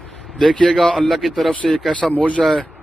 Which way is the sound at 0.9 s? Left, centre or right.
Centre.